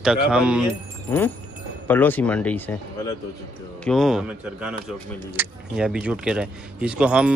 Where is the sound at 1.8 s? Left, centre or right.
Centre.